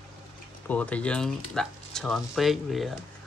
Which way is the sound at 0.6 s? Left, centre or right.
Centre.